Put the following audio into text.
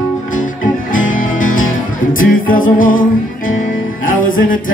In 2001, I was in a